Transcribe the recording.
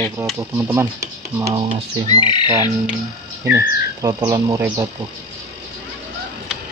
Wabarakatuh teman-teman. Mau ngasih makan ini trotolan murai batu.